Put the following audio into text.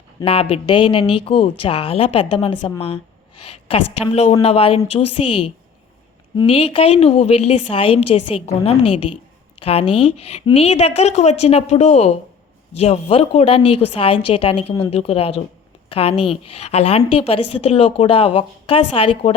నా బిడ్డ అయిన నీకు చాలా పెద్ద మనసమ్మా. కష్టంలో ఉన్న వారిని చూసి నీకై నువ్వు వెళ్ళి సాయం చేసే గుణం నీది. కానీ నీ దగ్గరకు వచ్చినప్పుడు ఎవ్వరు కూడా నీకు సాయం చేయటానికి ముందుకు రారు. కానీ అలాంటి పరిస్థితుల్లో కూడా ఒక్కసారి కూడా.